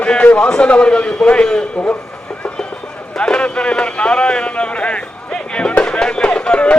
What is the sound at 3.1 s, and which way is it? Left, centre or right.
Speech, centre.